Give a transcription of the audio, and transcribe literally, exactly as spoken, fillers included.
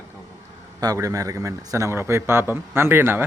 பார்க்கக்கூடிய மாதிரி இருக்குமே. சரி, நான் உங்களை போய் பார்ப்போம். நன்றி அண்ணாவை.